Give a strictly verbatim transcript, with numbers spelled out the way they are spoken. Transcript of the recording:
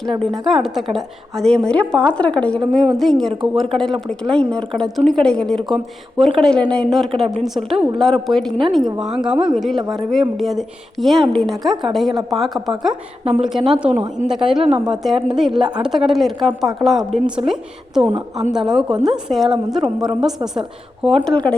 அப்படின்னாக்கா அடுத்த கடை. அதே மாதிரி பாத்திர கடைகளுமே வந்து இங்கே இருக்கும். ஒரு கடையில் பிடிக்கல இன்னொரு கடை, துணி கடைகள் இருக்கும். ஒரு கடையில் என்ன இன்னொரு கடை அப்படின்னு சொல்லிட்டு உள்ளார போயிட்டிங்கன்னா நீங்கள் வாங்காமல் வெளியில் வரவே முடியாது. ஏன் அப்படின்னாக்கா கடைகளை பார்க்க பார்க்க நம்மளுக்கு என்ன தோணும், இந்த கடையில் நம்ம தேடினது இல்லை, அடுத்த கடையில் இருக்கான்னு பார்க்கலாம் அப்படின்னு சொல்லி தோணும். அந்த அளவுக்கு வந்து சேலம் வந்து ரொம்ப ரொம்ப ஸ்பெஷல். ஹோட்டல் கடை.